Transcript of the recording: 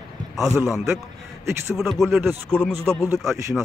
Hazırlandık. 2-0'da golleri de skorumuzu da bulduk işin.